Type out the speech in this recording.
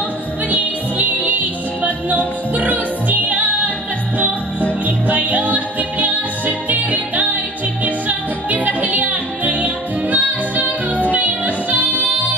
В ней слились в одно грусть и озорство. В них поет и пляшет, и рыдает, и душа, безоглядная наша русская душа.